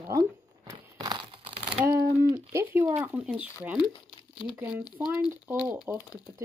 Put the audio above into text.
Well. If you are on Instagram, you can find all of the